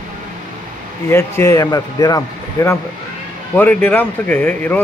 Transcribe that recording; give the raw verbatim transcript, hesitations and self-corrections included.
ஹெச்ஏஎம்எஸ் drams drams ஒரு டிராம்ஸுக்கு இருபது.